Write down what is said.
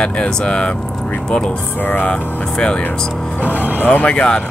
As a rebuttal for my failures. Oh my god.